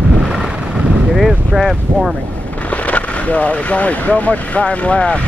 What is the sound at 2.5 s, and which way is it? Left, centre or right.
Vehicle, left.